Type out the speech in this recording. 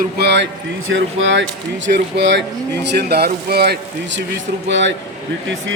रुपये, 300 रुपये, 300 रुपये, 310 रुपये, 320 रुपये, BTC.